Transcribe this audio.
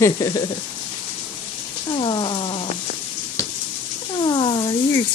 Oh, you're